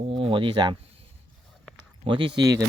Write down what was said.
หัวที่สาม หัวที่สี่ก็